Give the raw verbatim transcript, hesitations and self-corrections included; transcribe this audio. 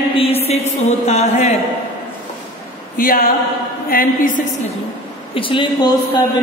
P six होता है, या M P six लिख लो, पिछले कोष का।